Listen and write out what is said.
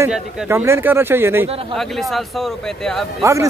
Complain करना चाहिए नहीं। अगले साल 100 रुपए थे, अब अगले।